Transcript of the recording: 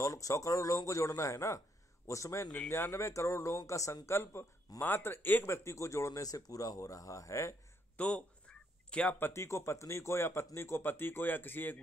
100 करोड़ लोगों को जोड़ना है ना, उसमें 99 करोड़ लोगों का संकल्प मात्र एक व्यक्ति को जोड़ने से पूरा हो रहा है। तो क्या पति को पत्नी को या पत्नी को पति को या किसी एक